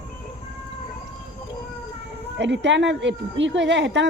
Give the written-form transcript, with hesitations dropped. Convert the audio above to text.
এটি টানা ই করে দেয় টানা।